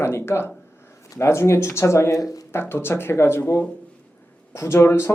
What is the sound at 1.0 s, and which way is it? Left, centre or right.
Speech, left.